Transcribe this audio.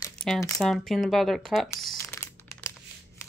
And some peanut butter cups.